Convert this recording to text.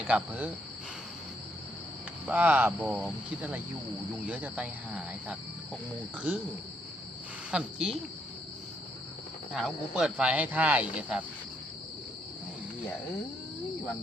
กลับเถอะ บ้าบอมึงคิดอะไรอยู่ ยุงเยอะจะตายหายสัตว์6 โมงครึ่ง ทำจริง หาว่ากูเปิดไฟให้ท่าอีกไอ้สัตว์ ไอ้เหี้ยเอ้ยวัน